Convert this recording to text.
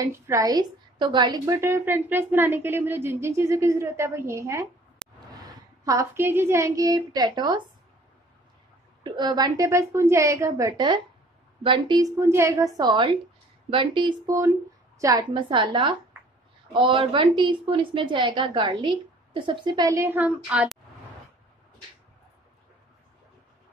French fries. तो garlic butter French fries बनाने के लिए मुझे जिन जिन चीज़ों की ज़रूरत है वो ये है। ½ kg जाएंगे पोटैटोस, 1 टेबलस्पून जाएगा बटर, 1 टीस्पून जाएगा सॉल्ट, 1 टीस्पून चाट मसाला और 1 टीस्पून इसमें जाएगा गार्लिक। तो सबसे पहले हम आलू।